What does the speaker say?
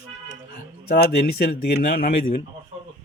চারা দিয়ে নিচের দিকে নামিয়ে দিবেন।